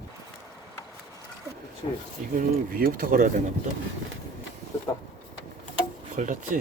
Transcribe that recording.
그치. 이걸 위에부터 걸어야 되나 보다. 됐다. 걸렸지?